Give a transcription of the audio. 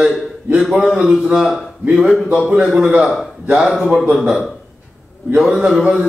ఏ కోణంలో చూసినా మీ వైపు తప్పు లేకుండా జాగ్రత్త పడుతుంటారు. ఎవరైనా విమర్శ.